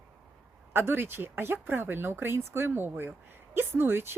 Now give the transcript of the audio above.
А до речі, а як правильно українською мовою? Існуючі.